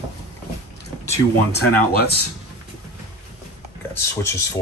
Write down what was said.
Two 110 outlets. Got switches for